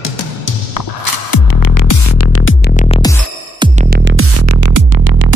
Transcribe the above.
(no speech)